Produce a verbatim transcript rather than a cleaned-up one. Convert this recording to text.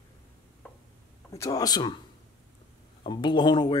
That's awesome. I'm blown away.